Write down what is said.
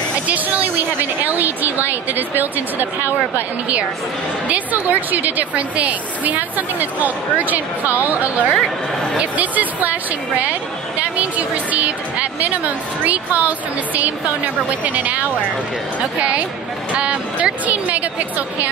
Additionally, we have an LED light that is built into the power button here. This alerts you to different things. We have something that's called urgent call alert. If this is flashing red, that means you've received at minimum 3 calls from the same phone number within an hour. Okay. Okay? 13 megapixel camera.